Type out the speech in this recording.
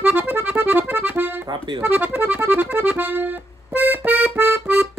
Rápido.